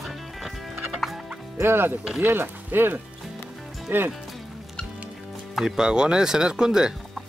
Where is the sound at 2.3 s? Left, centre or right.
Right.